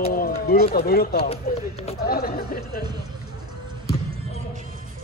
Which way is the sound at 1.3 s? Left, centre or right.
Left.